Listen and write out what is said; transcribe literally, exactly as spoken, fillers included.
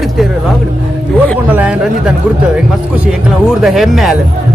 Log ಓಲ್ಕೊಂಡಲ್ಲ ರಂಜಿತನ್ ಗುರುತು. ಹೆಂಗ್ ಮಸ್ತ್ ಖುಷಿ, ಎಂಕಲ ಊರ್ದ ಹೆಮ್ಮೆ ಅಲ್ಲ.